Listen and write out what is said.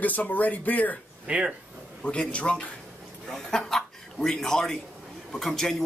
Some Moretti beer. Beer. We're getting drunk. Drunk. We're eating hearty. But come January.